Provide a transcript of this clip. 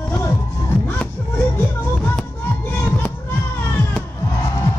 Нашему любимому городу Авдеевка, ура!